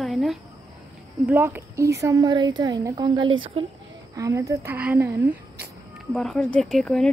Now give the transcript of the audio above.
होइन, ब्लक ईसम्म रहेछ होइन कङ्काल स्कुल। हामीलाई त थाहा छैन होइन, भर्खर देखेको होइन।